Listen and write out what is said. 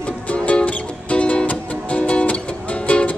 (no speech)